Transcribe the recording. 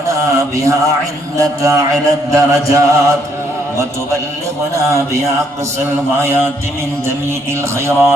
بها عندك على الدرجات وتبلغنا بها أقصى الغايات من جميع الخيرات.